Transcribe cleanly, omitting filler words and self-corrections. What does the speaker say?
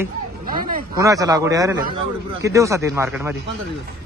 उन्हाळ्याच्या लागवडी हरेल. किती दिवसात येईल मार्केटमध्ये? 15 दिवस.